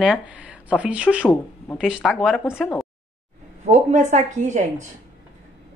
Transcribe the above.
Né? Só fiz de chuchu. Vou testar agora com cenoura. Vou começar aqui, gente.